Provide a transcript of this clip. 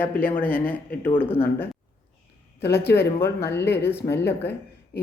വേപ്പിലയും കൂടെ ഞാൻ ഇട്ട് കൊടുക്കുന്നുണ്ട്. തിളച്ച് വരുമ്പോൾ നല്ലൊരു സ്മെല്ലൊക്കെ ഈ